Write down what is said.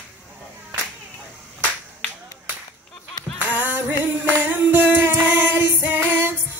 I remember Daddy's hands.